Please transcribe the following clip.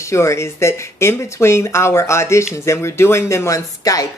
Sure is that in between our auditions, and we're doing them on Skype.